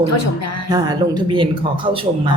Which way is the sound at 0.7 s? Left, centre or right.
Centre.